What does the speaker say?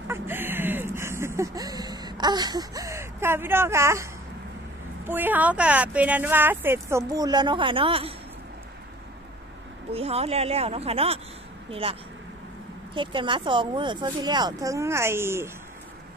ค่ะพี่น้องค่ะ ปุ๋ยเฮาก็เป็นอันว่าเสร็จสมบูรณ์แล้วเนาะค่ะเนาะ ปุ๋ยเฮาแล้วแล้วเนาะค่ะเนาะ นี่ล่ะ เฮ็ดกันมาสองมื้อ เท่าที่แล้ว ทั้งไอ้